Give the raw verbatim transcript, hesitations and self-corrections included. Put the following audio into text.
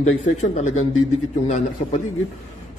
Dissection, talagang didikit yung nana sa paligid.